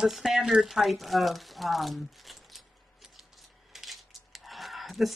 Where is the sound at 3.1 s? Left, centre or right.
Centre.